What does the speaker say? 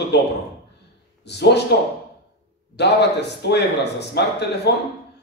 Добро. Зошто давате 100 евра за смарт телефон,